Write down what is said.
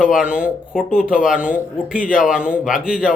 થવાનું, ખોટું થવાનું, ઉઠી જવાનું, ભાગી જવાનું.